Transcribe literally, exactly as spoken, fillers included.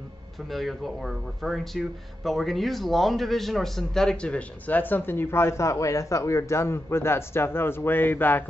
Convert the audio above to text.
Familiar with what we're referring to, but we're gonna use long division or synthetic division. So that's something you probably thought, wait, I thought we were done with that stuff. That was way back.